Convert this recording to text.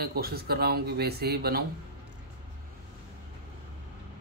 कोशिश कर रहा हूँ कि वैसे ही बनाऊँ।